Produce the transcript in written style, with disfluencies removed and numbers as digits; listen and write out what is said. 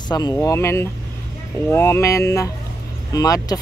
Some warming mud to